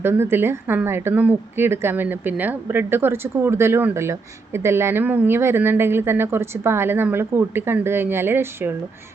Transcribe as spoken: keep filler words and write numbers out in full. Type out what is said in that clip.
ഒന്ന് ഇതിൽ നന്നായിട്ടൊന്ന് മുക്കിയെടുക്കാൻ വേണ്ടി. പിന്നെ ബ്രെഡ് കുറച്ച് കൂടുതലും ഉണ്ടല്ലോ, ഇതെല്ലാനും മുങ്ങി വരുന്നുണ്ടെങ്കിൽ തന്നെ കുറച്ച് പാല് നമ്മൾ കൂട്ടി കണ്ടു കഴിഞ്ഞാലേ രക്ഷയുള്ളൂ.